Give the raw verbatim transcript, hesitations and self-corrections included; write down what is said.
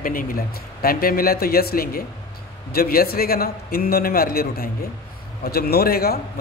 पे नहीं मिला है। टाइम पे मिला है तो यस लेंगे, जब यस रहेगा ना इन दोनों में अर्लियर उठाएंगे, और जब नो रहेगा।